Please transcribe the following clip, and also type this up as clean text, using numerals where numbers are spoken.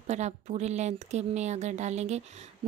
पर आप पूरे लेंथ के में अगर डालेंगे।